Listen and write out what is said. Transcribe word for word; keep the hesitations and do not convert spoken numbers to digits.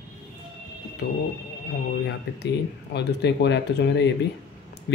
तो और यहाँ पे तीन, और दोस्तों एक और ऐप था जो मेरा ये भी।